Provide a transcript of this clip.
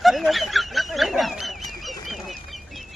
લઈ લે.